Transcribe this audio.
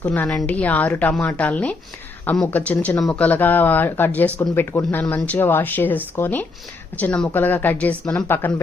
చేసుకున్నానండి. ఈ 6 టమాటాలని ఆ ముక్క చిన్న చిన్న ముక్కలుగా కట్ చేసుకుని పెట్టుకుంటున్నాను. మంచిగా వాష్ చేసేసుకొని చిన్న ముక్కలుగా కట్ చేసి మనం పక్కన.